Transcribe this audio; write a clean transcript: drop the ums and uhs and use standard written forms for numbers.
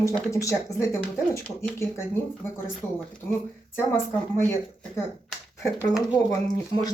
Можна потім ще злити в бутилочку і кілька днів використовувати. Тому ця маска має таке пролонговані можливість.